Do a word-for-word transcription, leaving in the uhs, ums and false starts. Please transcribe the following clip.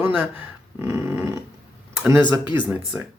Не запізниться.